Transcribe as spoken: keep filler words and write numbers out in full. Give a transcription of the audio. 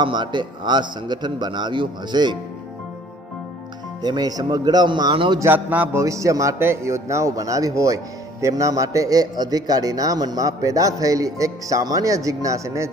માટે આ સંગઠન બનાવ્યું હશે. તેમણે સમગ્ર માનવજાતના ભવિષ્ય માટે યોજનાઓ બનાવી હોય. તેમના માટે એ અધિકારીના મનમાં પેદા થયેલી એક સામાન્ય જિજ્ઞાસાને.